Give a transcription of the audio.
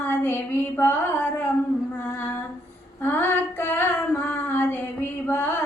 Madevi Baramma, ಅಕ್ಕ ಮಾದೇವಿ.